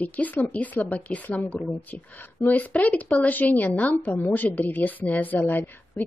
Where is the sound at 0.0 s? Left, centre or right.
Centre.